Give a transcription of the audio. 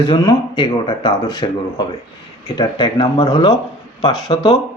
জন্য এই গরুটা একটা আদর্শের গরু হবে। এটার ট্যাগ নাম্বার হলো 500।